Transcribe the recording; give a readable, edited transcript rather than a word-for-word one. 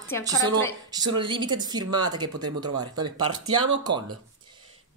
Ci sono le limited firmate che potremmo trovare. Vabbè, partiamo con.